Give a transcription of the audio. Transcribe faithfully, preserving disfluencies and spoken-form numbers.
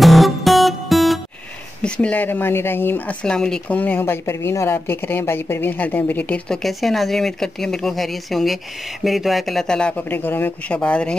बिस्मिल्लाहिर्रहमानिर्रहीम। अस्सलाम वालेकुम, मैं हूं बाजी परवीन और आप देख रहे हैं बाजी Parveen health and beauty tips. तो कैसे हैं नाज़रीन, उम्मीद करती हूँ बिल्कुल खैरियत से होंगे। मेरी दुआ है कि अल्लाह ताला आप अपने घरों में खुशाबाद रहें।